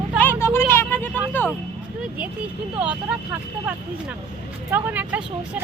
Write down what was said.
এই তখন আমি একা যেতাম তো। তুই যেতিস, কিন্তু অতটা থাকতে পারতিস না। তখন একটা সর্ষে।